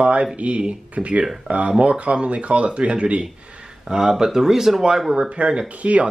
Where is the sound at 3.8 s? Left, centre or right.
Right.